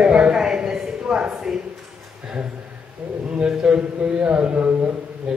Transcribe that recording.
Какая-то ситуации. Не только я, но.